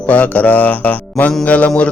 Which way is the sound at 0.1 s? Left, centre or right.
Left.